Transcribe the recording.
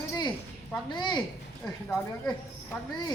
ดี ปักดี ดาวเรือง เอ้ย ปักดี